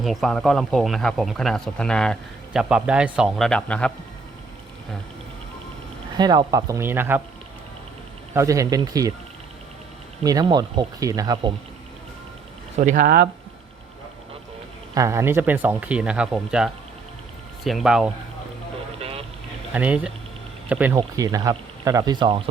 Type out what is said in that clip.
หูฟังแล้วก็ลำโพงนะครับผมขณะสนทนาจะปรับได้ 2 ระดับนะครับ ให้เราปรับตรงนี้นะครับ เราจะเห็นเป็นขีด มีทั้งหมด 6 ขีดนะครับผม สวัสดีครับ อันนี้จะเป็น 2 ขีดนะครับผมจะ เสียงเบา อันนี้ จะเป็น 6 ขีดนะครับ ระดับที่ 2